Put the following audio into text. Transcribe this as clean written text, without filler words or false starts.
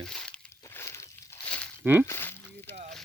হুম।